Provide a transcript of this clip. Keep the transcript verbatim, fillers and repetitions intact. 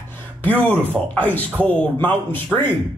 Beautiful, ice-cold mountain stream.